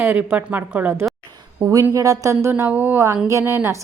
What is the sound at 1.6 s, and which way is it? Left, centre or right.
Speech, right.